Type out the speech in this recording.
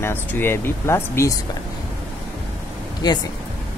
Minus 2ab plus b square, ঠিক আছে?